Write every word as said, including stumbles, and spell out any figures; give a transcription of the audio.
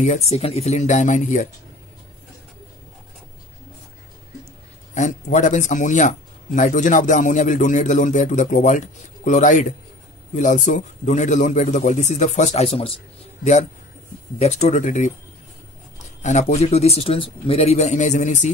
Here, second ethylene diamine here. And what happens? Ammonia, nitrogen of the ammonia will donate the lone pair to the cobalt. Chloride will also donate the lone pair to the cobalt. This is the first isomers. They are dextrorotatory. And opposite to this, students, mirror image when you see.